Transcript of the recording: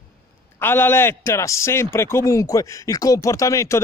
Alla lettera, sempre e comunque, il comportamento.